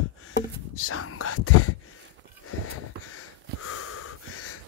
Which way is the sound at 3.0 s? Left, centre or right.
Left.